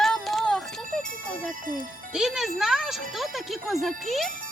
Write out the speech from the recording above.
Мамо, а хто такі козаки? Ти не знаєш, хто такі козаки?